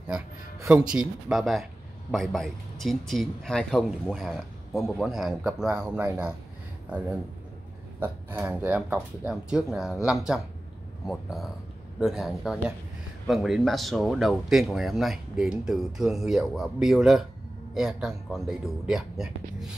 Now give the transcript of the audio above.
0933 77 99 20 để mua hàng ạ. Mỗi một món hàng cặp loa hôm nay là đặt hàng cho em cọc cho em trước là 500 một đơn hàng các bác nhé. Vâng, và đến mã số đầu tiên của ngày hôm nay đến từ thương hiệu Bioler, e căng còn đầy đủ đẹp nhé.